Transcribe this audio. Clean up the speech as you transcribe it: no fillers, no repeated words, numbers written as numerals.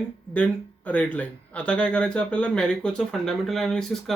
Then red line. आता काय करायचं आपल्याला? मॅरिकोचं फंडामेंटल अनालिसिस.